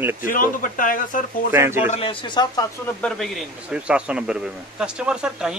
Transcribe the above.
Chinon दुपट्टा आएगा sir, 4 side border less के साथ 790 रुपए की रेंज में सर। सिर्फ 790 रुपए में। कस्टमर सर कहीं।